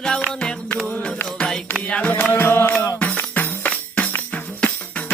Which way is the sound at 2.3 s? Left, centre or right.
Left.